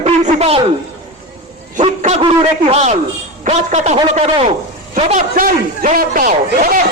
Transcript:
Principal, শিক্ষাগুরুর একই হাল, গাছ কাটা হলো কেন? জবাব চাই, জবাব দাও, জবাব।